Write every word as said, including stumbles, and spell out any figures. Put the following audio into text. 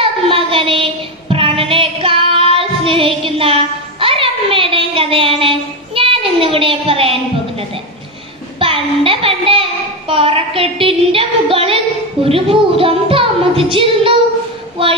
മകനെ പ്രാണനേക്കാൾ സ്നേഹിക്കുന്ന ഒരമ്മയുടെയും കഥയാണ് ഞാൻ ഇന്നിവിടെ പറയാൻ പോകുന്നത്. പണ്ട് പണ്ട് പാറക്കെട്ടിന്റെ മുകളിൽ ഒരു ഭൂതം താമസിച്ചിരുന്നു.